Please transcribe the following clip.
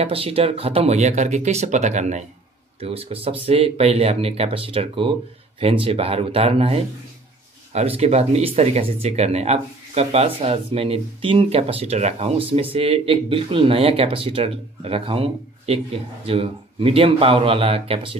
Capacitor ख़त्म हो गया करके कैसे पता करना है, तो उसको सबसे पहले आपने कैपेसिटर को फैन से बाहर उतारना है और उसके बाद में इस तरीके से चेक करना है। आपका पास आज मैंने 3 कैपेसिटर रखा हूँ, उसमें से एक बिल्कुल नया कैपेसिटर रखा हूँ, एक जो मीडियम पावर वाला कैपेसिटर।